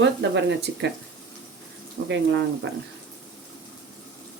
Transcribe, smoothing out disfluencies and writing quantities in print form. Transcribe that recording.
இந்த பாருங்கள் சிக்கன், ஓகேங்களா? அங்கே பாருங்கள்.